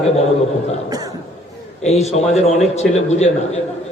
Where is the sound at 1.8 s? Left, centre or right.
Left.